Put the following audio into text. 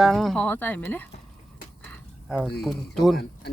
พอใส่ไหมเนี่ย เอาคุณจูน